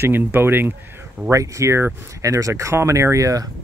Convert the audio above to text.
And boating right here, and there's a common area.